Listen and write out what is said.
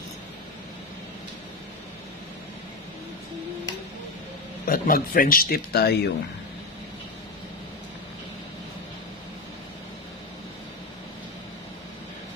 At mag-French tip tayo.